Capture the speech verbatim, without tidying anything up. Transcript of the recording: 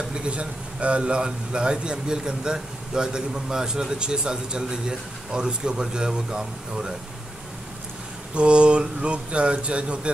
Application लगाई थी M B L के अंदर, जो आज तकरीबन माशाअल्लाह से छः साल से चल रही है और उसके ऊपर जो है वो काम हो रहा है। तो लोग चेंज होते।